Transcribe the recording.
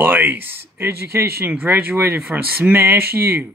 Nice. Education, graduated from Smash U.